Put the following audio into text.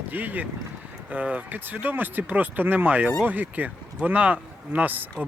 Дії. В підсвідомості просто немає логіки, вона нас.